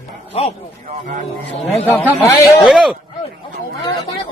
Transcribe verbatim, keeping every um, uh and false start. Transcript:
เอา ไป เร็ว